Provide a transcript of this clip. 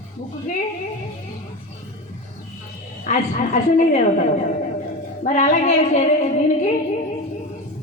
ముక్కుకి అశ్విని దేవతలు. మరి అలాగే శరీరం దీనికి.